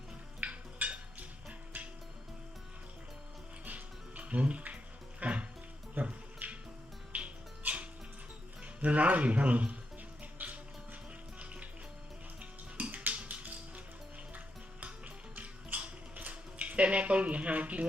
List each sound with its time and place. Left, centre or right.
0.3 s music: right
1.7 s music: right
3.7 s music: right
6.0 s speech: right
6.4 s music: right
7.1 s music: right
8.6 s speech: right
10.3 s music: right
12.4 s music: right